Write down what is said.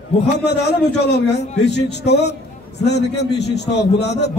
Muhammad Ali Mujalolga 5-tovoq, sizlarniki ham 5-tovoq bo'ladi.